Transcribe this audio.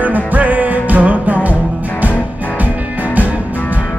The break of dawn.